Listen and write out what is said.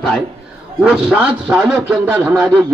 पाए। वो 7 सालों के अंदर हमारे।